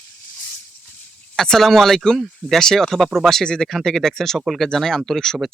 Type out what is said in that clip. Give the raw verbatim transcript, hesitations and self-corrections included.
আসসালামু আলাইকুম। দেশে অথবা প্রবাসে যে যেখান থেকে দেখছেন সকলকে জানাই আন্তরিক শুভেচ্ছা।